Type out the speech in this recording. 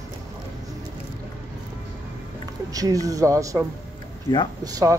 The cheese is awesome. Yeah. The sauce.